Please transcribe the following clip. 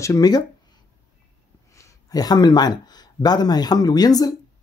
ميجا. هيحمل معانا. بعد ما هيحمل وينزل.